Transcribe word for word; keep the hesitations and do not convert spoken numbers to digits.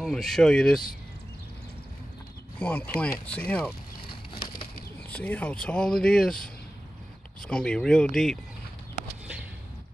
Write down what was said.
I'm gonna show you this one plant. See how see how tall it is? It's gonna be real deep.